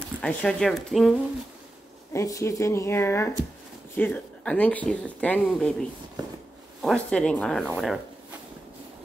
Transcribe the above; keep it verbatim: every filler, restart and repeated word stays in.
I showed you everything, and she's in here. She's, I think she's a standing baby. Or sitting, I don't know, whatever.